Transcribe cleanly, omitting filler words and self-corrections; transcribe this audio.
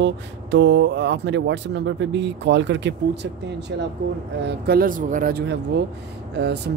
तो आप मेरे व्हाट्सएप नंबर पे भी कॉल करके पूछ सकते हैं, इंशाल्लाह आपको कलर्स वगैरह जो है वो।